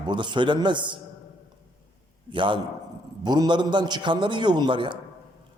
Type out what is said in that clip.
Burada söylenmez. Yani burunlarından çıkanları yiyor bunlar ya.